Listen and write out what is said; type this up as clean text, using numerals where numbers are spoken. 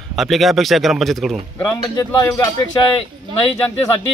आपली काय अपेक्षा आहे ग्रामपंचायतकडून? ग्रामपंचायतला एवढी अपेक्षा आहे नाही जनतेसाठी.